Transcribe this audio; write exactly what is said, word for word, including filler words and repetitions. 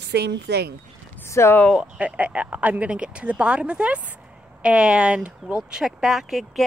Same thing. So I, I, I'm gonna get to the bottom of this and we'll check back again.